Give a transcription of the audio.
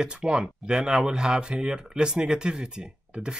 Get 1. Then I will have here less negativity. The